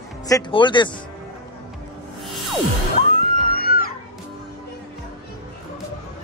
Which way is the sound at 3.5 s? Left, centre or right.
Left.